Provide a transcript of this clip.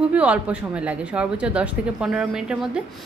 খুবই অল্প সময় লাগে, সর্বোচ্চ 10 থেকে 15 মিনিটের মধ্যে।